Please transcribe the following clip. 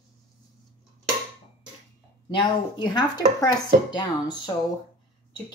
Now you have to press it down, so to